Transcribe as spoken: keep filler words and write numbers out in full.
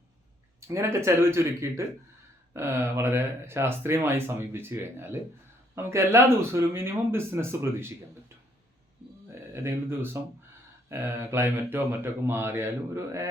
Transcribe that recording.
ഇങ്ങനെയൊക്കെ ചെലവ് ചുരുക്കിയിട്ട് ആ, വളരെ ശാസ്ത്രീയമായി സമീപിച്ചു കഴിഞ്ഞാൽ നമുക്ക് എല്ലാ ദിവസവും ഒരു മിനിമം ബിസിനസ് പ്രതീക്ഷിക്കാൻ പറ്റും. ഏതെങ്കിലും ദിവസം ക്ലൈമറ്റോ മറ്റൊക്കെ മാറിയാലും ഒരു.